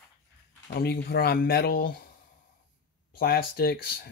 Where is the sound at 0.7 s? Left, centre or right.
Left.